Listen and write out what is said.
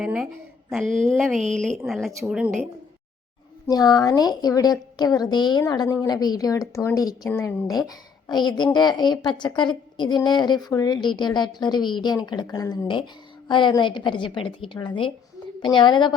തന്നെ നല്ല വെയിൽ, നല്ല ചൂടുണ്ട്. ഞാൻ ഇവിടെയൊക്കെ വെറുതെ നടന്നിങ്ങനെ വീഡിയോ എടുത്തുകൊണ്ടിരിക്കുന്നുണ്ട്. ഇതിന്റെ ഈ പച്ചക്കറി ഇതിന്റെ ഒരു ഫുൾ ഡീറ്റെയിൽഡ് ആയിട്ടുള്ളൊരു വീഡിയോ എനിക്ക് എടുക്കണമെന്നുണ്ട്, ഓരോന്നായിട്ട് പരിചയപ്പെടുത്തിയിട്ടുള്ളത്. അപ്പം ഞാനത്.